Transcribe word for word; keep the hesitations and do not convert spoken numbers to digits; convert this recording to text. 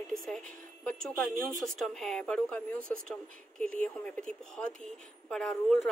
है, बच्चों का इम्यून सिस्टम है, बड़ों का इम्यून सिस्टम के लिए होम्योपैथी बहुत ही बड़ा रोल।